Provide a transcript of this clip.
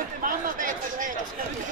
Mamma vet vad du heter.